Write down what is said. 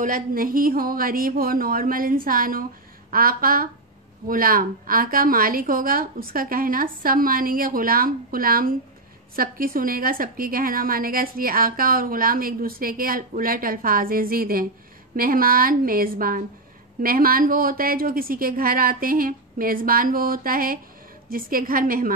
दौलत नहीं हो, गरीब हो, नॉर्मल इंसान हो। आका गुलाम, आका मालिक होगा, उसका कहना सब मानेंगे। गुलाम, गुलाम सबकी सुनेगा, सबकी कहना मानेगा। इसलिए आका और गुलाम एक दूसरे के उलट अल्फाज हैं, ज़िद हैं। मेहमान, मेज़बान। मेहमान वो होता है जो किसी के घर आते हैं, मेज़बान वो होता है जिसके घर मेहमान।